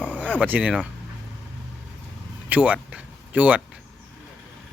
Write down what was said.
บัดทีนี้เนาะ จวด จวด